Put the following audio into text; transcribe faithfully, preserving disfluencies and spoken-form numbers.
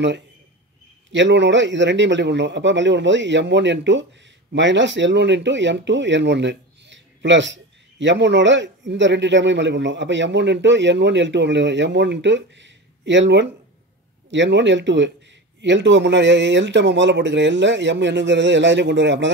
L ஒனோட இது ரெண்டையும் multi பண்ணணும். அப்போ மல்டி பண்ணும்போது M one N two minus L one into M two N ஒன்று ப்ளஸ் எம் ஒன்னோட இந்த ரெண்டு டேர்மையும் மல்டி பண்ணணும். அப்போ M one into N one L two M one into L one N one L two L டூவை முன்னாடி L டேர்மை முதல்ல போட்டுக்கிறேன். எல்ல எம் என்னங்கிறது எல்லா இதுலையும் கொண்டு வரேன். அப்படின்னா.